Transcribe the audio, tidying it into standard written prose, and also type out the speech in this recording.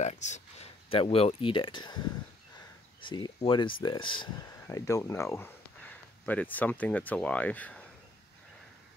That will eat it. See, what is this? I don't know, but it's something that's alive.